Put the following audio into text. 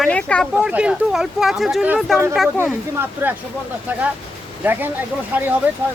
মানে কাপড় কিন্তু অল্প আছে জন্য দামটা কম। মাত্র 150 টাকা। দেখেন এগুলো শাড়ি হবে 6।